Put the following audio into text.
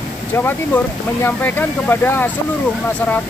Jawa Timur menyampaikan kepada seluruh masyarakat.